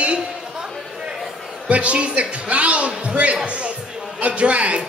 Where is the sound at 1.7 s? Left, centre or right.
Right.